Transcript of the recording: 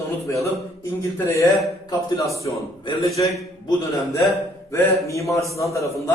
Unutmayalım. İngiltere'ye kapitülasyon verilecek bu dönemde ve Mimar Sinan tarafından.